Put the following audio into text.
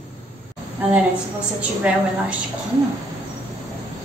Galera, se você tiver o elastiquinho,